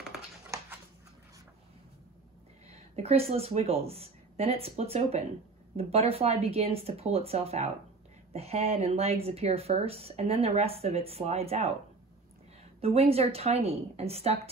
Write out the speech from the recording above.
The chrysalis wiggles, then it splits open. The butterfly begins to pull itself out. The head and legs appear first, and then the rest of it slides out. The wings are tiny and stuck